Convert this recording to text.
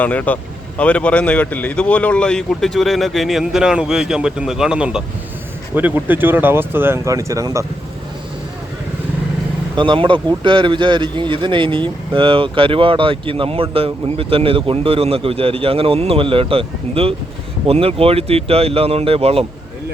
കേട്ടോ. അവർ പറയുന്നത് കേട്ടില്ലേ? ഇതുപോലുള്ള ഈ കുട്ടിച്ചൂരേനൊക്കെ ഇനി എന്തിനാണ് ഉപയോഗിക്കാൻ പറ്റുന്നത്? കാണുന്നുണ്ടോ? ഒരു കുട്ടിച്ചൂരയുടെ അവസ്ഥ ഞാൻ കാണിച്ചു തരാം, കണ്ടോ? നമ്മുടെ കൂട്ടുകാർ വിചാരിക്കും ഇതിനെ ഇനിയും കരുവാടാക്കി നമ്മുടെ മുൻപിൽ തന്നെ ഇത് കൊണ്ടുവരുമെന്നൊക്കെ വിചാരിക്കും. അങ്ങനെ ഒന്നുമല്ല കേട്ടോ. ഇത് ഒന്നിൽ കോഴിത്തീറ്റ, ഇല്ലാന്നുണ്ടെങ്കിൽ വളം.